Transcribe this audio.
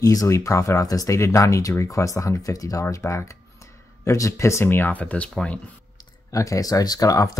easily profit off this. They did not need to request the $150 back. They're just pissing me off at this point. Okay, so I just got off the